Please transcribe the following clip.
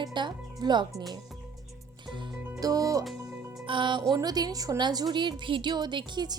একটা ব্লগ নিয়ে। তো অন্যদিন সোনাঝুরির ভিডিও দেখিয়েছি।